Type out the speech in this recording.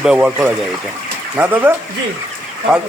ব্যবহার করা যায় এটা, না দাদা? জি।